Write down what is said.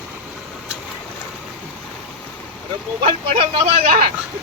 अरे, मोबाईल पडल ना माझा.